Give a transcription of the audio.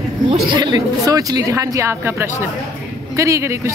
मुश्किल सोच लीजिए। हाँ जी, आपका प्रश्न करिए, करिए कुछ।